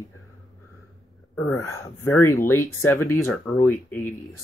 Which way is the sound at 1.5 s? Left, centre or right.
Centre.